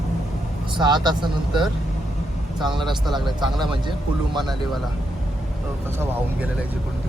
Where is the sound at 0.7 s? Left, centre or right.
Centre.